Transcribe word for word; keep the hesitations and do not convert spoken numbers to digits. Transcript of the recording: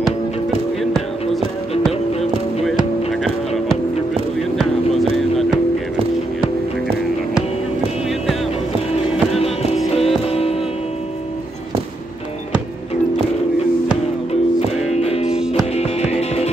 Hundred billion dollars and I don't ever quit. I got a hundred billion dollars and I don't give a shit. I got a hundred billion dollars, I can buy lots of stuff. Hundred billion dollars and it still ain't.